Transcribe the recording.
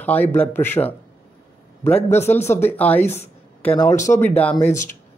High blood pressure. Blood vessels of the eyes can also be damaged.